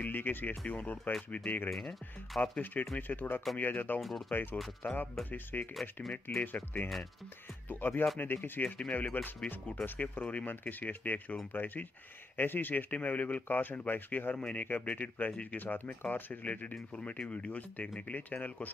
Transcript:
दिल्ली के CSD on road price भी देख रहे हैं। आपके स्टेट में इससे थोड़ा कम या ज़्यादा on road price हो सकता है, आप बस इससे एक एस्टिमेट ले सकते हैं। तो अभी आपने देखे CSD में अवेलेबल सभी स्कूटर्स के फरवरी मंथ के CSD ex showroom prices. ऐसी CSD में available cars and bikes के हर महीने के अपडेटेड प्राइसेज के साथ में कार से related informative videos देखने के लिए चैनल को।